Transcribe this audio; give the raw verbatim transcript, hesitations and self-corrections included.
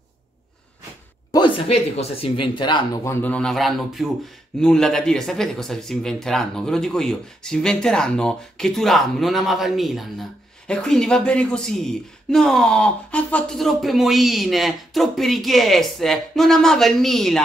Poi sapete cosa si inventeranno quando non avranno più nulla da dire? Sapete cosa si inventeranno? Ve lo dico io. Si inventeranno che Thuram non amava il Milan e quindi va bene così. No, ha fatto troppe moine, troppe richieste, non amava il Milan.